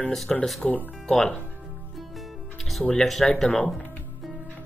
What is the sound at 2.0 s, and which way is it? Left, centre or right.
Music, centre.